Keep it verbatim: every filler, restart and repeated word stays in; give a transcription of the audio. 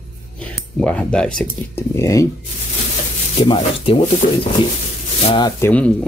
Guardar isso aqui também. O que mais? Tem outra coisa aqui. Ah, tem um.